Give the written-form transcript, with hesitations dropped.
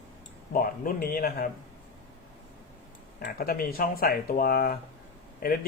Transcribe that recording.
บอร์ดรุ่นนี้นะครับ ก็จะมีช่องใส่ตัว SSD.